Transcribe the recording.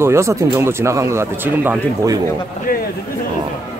6팀 정도 지나간 것 같아. 지금도 한 팀 보이고.